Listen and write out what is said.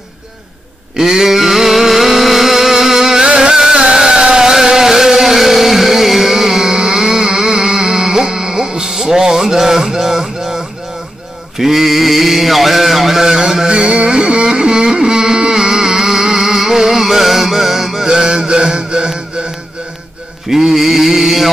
إنها عليهم مؤصدة في عمد ممددة. في.